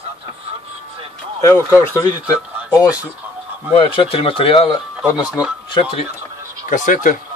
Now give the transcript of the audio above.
Evo, kao što vidite, ovo su moje četiri materijala, odnosno četiri kasete.